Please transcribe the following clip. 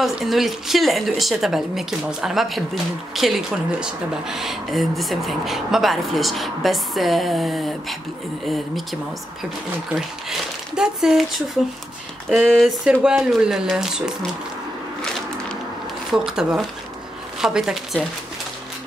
انه الكل عنده أشياء تبع الميكي ماوس، أنا ما بحب انه الكل يكون عنده أشياء تبع the same thing، ما بعرف ليش، بس بحب الميكي ماوس، بحب ال unicorn. That's it. شوفوا السروال ولا شو اسمه فوق تبعه، حبيتها كتير.